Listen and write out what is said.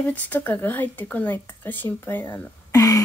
物とかが入ってこないかが心配なの。